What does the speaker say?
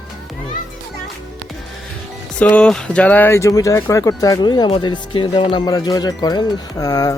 So যারা এই জমিটা ক্রয় করতে আগ্রহী, আমাদের স্ক্রিনে দেওয়া নাম্বারে যোগাযোগ করেন।